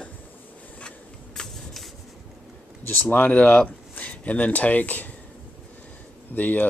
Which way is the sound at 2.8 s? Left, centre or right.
Left.